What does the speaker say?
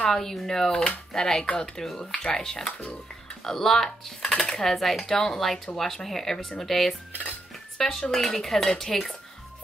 How you know that I go through dry shampoo a lot, because I don't like to wash my hair every single day, especially because it takes